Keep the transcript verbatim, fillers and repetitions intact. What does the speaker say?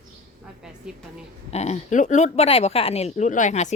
ร้อยแปดสิบตอนนี้ อ่าลุดลุดบ่ได้บ่คะอันนี้ลุดร้อยห้าสิบ